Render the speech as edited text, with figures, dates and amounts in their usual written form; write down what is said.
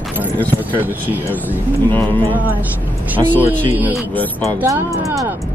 Like, it's okay to cheat every, you know what I mean? Gosh, I swear cheating is the best policy. Stop.